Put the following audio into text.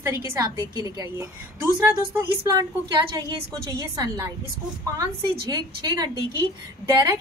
तरीके से आप देख के लेके आइए। दूसरा दोस्तों, इस प्लांट को क्या चाहिए, इसको चाहिए सनलाइट। इसको 5 से 6 घंटे की डायरेक्ट।